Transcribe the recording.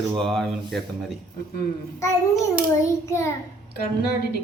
இதுவா இவனுக்கு ஏற்ற மாதிரி. தண்ணி ஒழிக்க. கண்ணாடி.